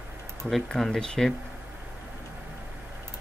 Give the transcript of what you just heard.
Click on this shape.